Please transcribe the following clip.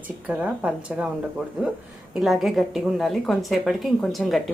చిక్కగా పల్చగా ఉండకూడదు, ఇలాగే గట్టిగా ఉండాలి. కొంతసేపటికి ఇంకొంచెం గట్టి.